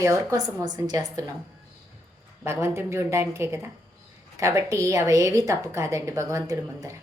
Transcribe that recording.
ఎవరి కోసం మోసం చేస్తున్నాం? భగవంతుడిని చూడడానికే కదా. కాబట్టి అవి ఏవీ తప్పు కాదండి భగవంతుడి ముందర.